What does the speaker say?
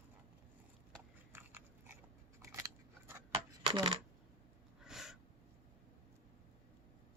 뭐야.